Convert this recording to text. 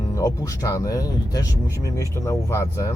opuszczany i też musimy mieć to na uwadze.